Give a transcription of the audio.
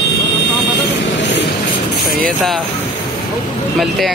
तो ये था, मिलते हैं।